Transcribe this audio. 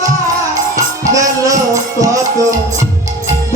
গেল কত।